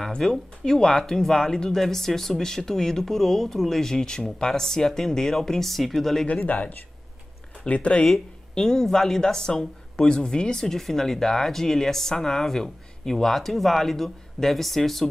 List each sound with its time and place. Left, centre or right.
0.0 s speech: centre
6.4 s speech: left
8.1 s speech: centre